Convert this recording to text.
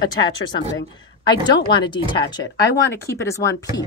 attach or something. I don't want to detach it. I want to keep it as one piece.